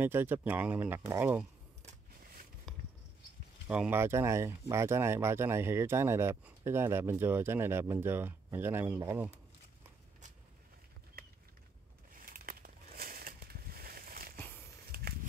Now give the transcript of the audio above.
Mấy trái chớp nhọn này mình đặt bỏ luôn. Còn ba trái này, ba trái này, ba trái này thì cái trái này đẹp, cái trái này đẹp mình chừa, trái này đẹp mình chừa, còn trái này mình bỏ luôn.